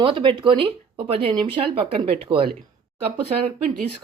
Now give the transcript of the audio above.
మూత పెట్టుకొని ఒక 15 నిమిషాలు పక్కన పెట్టుకోవాలి. కప్పు శనగపిండి.